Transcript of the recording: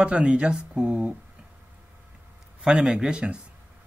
Ni just kufanya migrations.